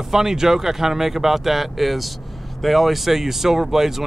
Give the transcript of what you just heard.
A funny joke I kind of make about that is they always say use SilverBlade's